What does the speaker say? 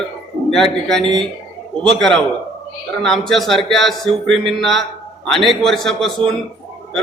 त्या ठिकाणी उभं करावं, कारण आमच्यासारख्या शिवप्रेमींना अनेक वर्षापासून.